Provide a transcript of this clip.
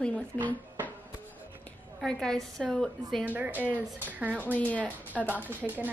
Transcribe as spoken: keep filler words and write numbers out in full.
Clean with me. Alright guys, so Xander is currently about to take a nap.